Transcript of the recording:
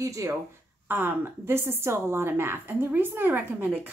You do. This is still a lot of math. And the reason I recommend a